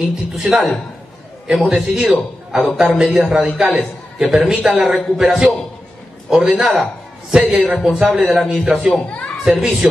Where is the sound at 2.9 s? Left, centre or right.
Centre.